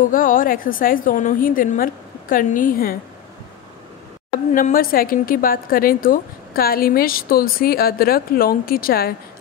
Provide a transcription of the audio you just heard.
योगा और एक्सरसाइज दोनों ही दिन भर करनी है। अब नंबर सेकंड की बात करें तो काली मिर्च, तुलसी, अदरक, लौंग की चाय।